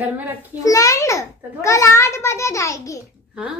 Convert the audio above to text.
घर में रखी हूँ। फ्रेंड कल 8 बजे जाएगी। हाँ।